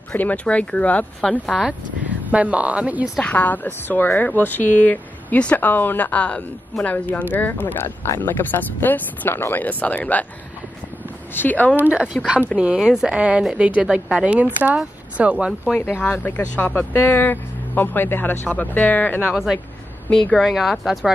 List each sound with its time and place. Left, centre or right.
0.1 s speech: left
1.4 s speech: centre
2.3 s speech: centre
3.2 s speech: centre
11.3 s speech: left
11.8 s speech: centre
15.8 s speech: left
20.2 s speech: centre